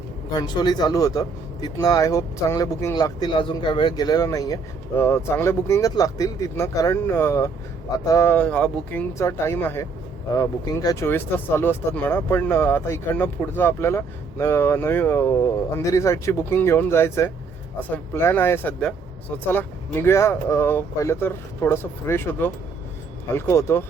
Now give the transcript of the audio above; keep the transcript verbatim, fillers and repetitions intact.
घणसोली चालू होतं. तिथनं I hope चांगले बुकिंग लागतील. अजून काय वेळ गेलेला नाही आहे. चांगले बुकिंगच लागतील तिथनं, कारण अ, आता हा बुकिंगचा टाईम आहे. बुकिंग काय चोवीस तास चालू असतात म्हणा, पण अ, आता इकडनं पुढचं आपल्याला न नवी अ, अंधेरी साईडची बुकिंग घेऊन जायचं आहे, असा प्लॅन आहे सध्या. सो चला निघूया. अ, पहिले तर थोडंसं फ्रेश होतो, हलकं होतो.